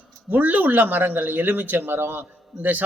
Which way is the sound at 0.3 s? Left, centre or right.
Right.